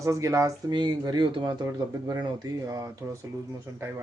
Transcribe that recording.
असंच गेला. आज तुम्ही घरी होतो, मला थोडी तब्येत बरी नव्हती, थोडंसं loose motion type.